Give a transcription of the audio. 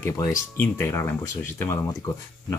Que podéis integrarla en vuestro sistema domótico de una